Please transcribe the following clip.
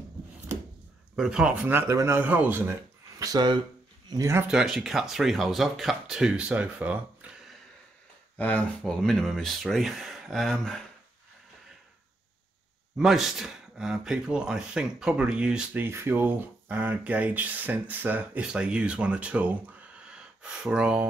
But apart from that, there are no holes in it. So you have to actually cut three holes. I've cut two so far. Well, the minimum is three. Most people, I think, probably use the fuel gauge sensor, if they use one at all, from